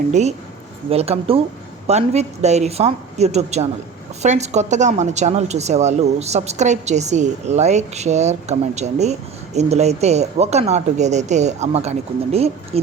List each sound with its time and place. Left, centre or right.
0.1 s a woman's voice: right